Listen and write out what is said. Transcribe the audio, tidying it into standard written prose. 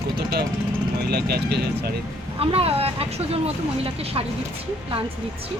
কতটা মহিলাকে আজকে শাড়ি? আমরা 100 জন মতো মহিলাকে শাড়ি দিচ্ছি, লাঞ্চ দিচ্ছি।